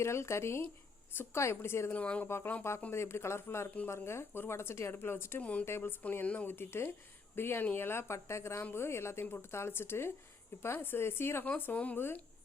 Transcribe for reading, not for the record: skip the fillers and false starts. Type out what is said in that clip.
ஈரல் கறி சுக்கா எப்படி செய்கிறதுன்னு வாங்க பார்க்கலாம். பார்க்கும்போது எப்படி கலர்ஃபுல்லாக இருக்குன்னு பாருங்கள். ஒரு வடைச்சட்டி அடுப்பில் வச்சுட்டு 3 டேபிள் ஸ்பூன் எண்ணெய் ஊற்றிட்டு பிரியாணி இலை, பட்டை, கிராம்பு எல்லாத்தையும் போட்டு தாளிச்சிட்டு இப்போ சீரகம், சோம்பு,